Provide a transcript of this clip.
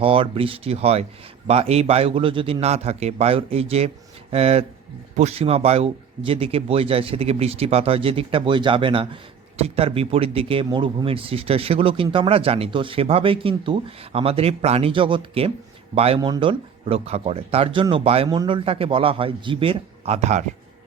ঝড় বৃষ্টি হয়, বা এই বায়ুগুলো যদি না থাকে, বায়ুর এই যে পশ্চিমা বায়ু যেদিকে বয়ে যায় সেদিকে বৃষ্টিপাত হয়, যেদিকটা বয়ে যাবে না ঠিক তার বিপরীত দিকে মরুভূমির সৃষ্টি হয়, সেগুলো কিন্তু আমরা জানি। তো সেভাবেই কিন্তু আমাদের এই প্রাণী জগৎকে বায়ুমণ্ডল রক্ষা করে। তার জন্য বায়ুমণ্ডলটাকে বলা হয় জীবের আধার।